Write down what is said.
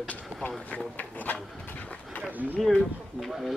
Found most of the life. And here, I